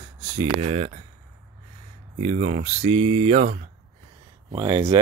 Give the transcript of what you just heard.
See that? You gonna see them. Why is that?